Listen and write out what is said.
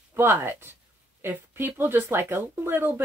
But if people just like a little bit